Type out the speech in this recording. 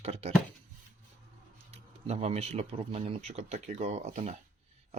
Cartery. Dam Wam jeszcze dla porównania na przykład takiego Atenę.